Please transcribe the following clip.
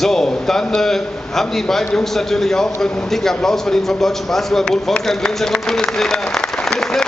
So, dann haben die beiden Jungs natürlich auch einen dicken Applaus verdient vom Deutschen Basketballbund, Wolfgang Brzenchek und Bundestrainer Chris.